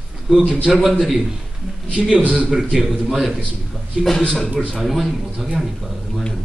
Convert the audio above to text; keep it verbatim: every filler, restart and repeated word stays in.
그 경찰관들이 힘이 없어서 그렇게 얻어맞았겠습니까? 힘이 없어서 그걸 사용하지 못하게 하니까 얻어맞았.